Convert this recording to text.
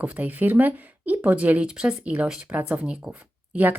Tej firmy i podzielić przez ilość pracowników. Jak